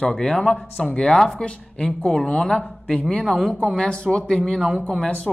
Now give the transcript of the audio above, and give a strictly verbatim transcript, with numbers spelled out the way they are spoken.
Histograma são gráficos em coluna, termina um, começa o outro, termina um, começa o outro.